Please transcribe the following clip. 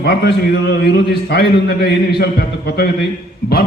భారతదేశం ఈరోజు ఈ స్థాయిలో ఉందంటే ఎన్ని విషయాలు పెద్ద కొత్త అవుతాయి.